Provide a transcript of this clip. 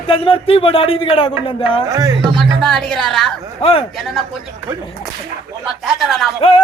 அந்த மாதிரி தீ போட்டு அடிக்குது கேடா கொண்டு வந்தா. உங்க மட்டும் தான் அடிக்கிறாரா? ஆ. என்னன்னா கொஞ்சம் உங்க கேட்கறா.